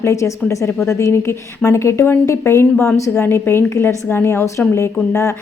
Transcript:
Apply చేసుకుంటే సరిపోతుంది. దీనికి మనకి ఎటువంటి పెయిన్ బాంబ్స్ కానీ పెయిన్ కిల్లర్స్ కానీ అవసరం లేకుండా.